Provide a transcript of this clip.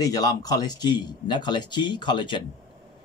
ច្រឡំ collagen ណា collagen collagen។